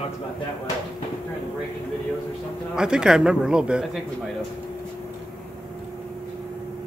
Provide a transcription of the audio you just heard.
Talked about that during the breaking videos or something. I think I remember a little bit. I think we might have.